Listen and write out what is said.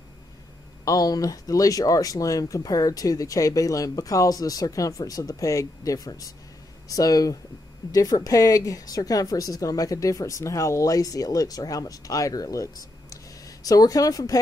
on the Leisure Arts loom compared to the KB loom because of the circumference of the peg difference. So different peg circumference is going to make a difference in how lacy it looks or how much tighter it looks. So we're coming from peg